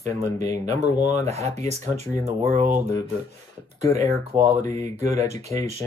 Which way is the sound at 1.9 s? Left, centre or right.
Right.